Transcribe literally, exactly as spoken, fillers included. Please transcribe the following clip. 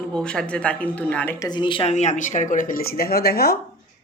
বউ সাজছে তা কিন্তু না, আরেকটা জিনিস আমি আবিষ্কার করে ফেলেছি। দেখাও দেখাও।